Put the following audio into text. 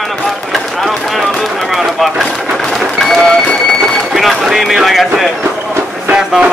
Of boxing. I don't plan on losing a round of boxing. If you don't believe me, like I said, the stats don't.